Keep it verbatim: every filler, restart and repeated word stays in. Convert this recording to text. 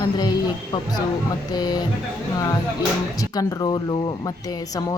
ಅಂದರೆ ಈ egg puffs ಮತ್ತು ಚಿಕನ್ ರೋಲು ಮತ್ತು ಸಮೋ.